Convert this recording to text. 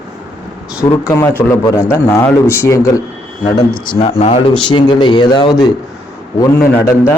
சுருக்கமாக சொல்ல போகிறேன் தான், 4 விஷயங்கள் நடந்துச்சுன்னா, 4 விஷயங்களில் ஏதாவது ஒன்று நடந்தால்.